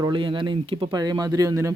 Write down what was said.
ചെയ്യാൻ. കാരണം എനിക്കിപ്പോൾ പഴയ മാതിരി ഒന്നിനും.